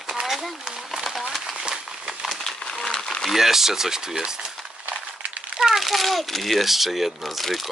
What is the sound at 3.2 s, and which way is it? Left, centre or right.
Speech, centre.